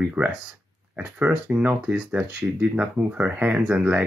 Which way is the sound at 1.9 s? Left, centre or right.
Centre.